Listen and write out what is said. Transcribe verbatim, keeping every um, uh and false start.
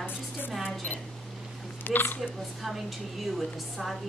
Now just imagine if Biscuit was coming to you with a soggy